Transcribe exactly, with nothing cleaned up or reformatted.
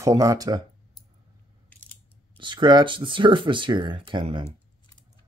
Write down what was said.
Not to scratch the surface here, Kenman.